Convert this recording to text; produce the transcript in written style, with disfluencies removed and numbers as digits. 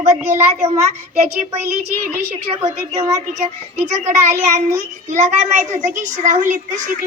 सोबत गेला तेव्हा त्याची पहिलीची जी शिक्षक होती तेव्हा तिच्याकडे आली आणि तिला काय माहीत होतं की राहुल इतकं शिकलं.